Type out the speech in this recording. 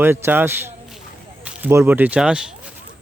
চাষ, বরবটি চাষ।